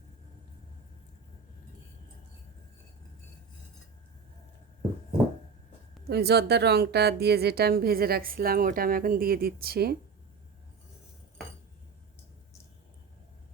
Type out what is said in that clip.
তো জর্দার রঙটা দিয়ে যেটা আমি ভেজে রাখছিলাম ওটা আমি এখন দিয়ে দিচ্ছি।